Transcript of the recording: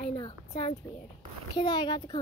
I know, sounds weird. Okay, I got the